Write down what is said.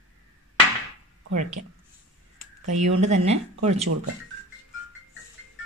കുഴയ്ക്കാം. കൈ കൊണ്ട് തന്നെ കുഴച്ച് കൊടുക്കാം.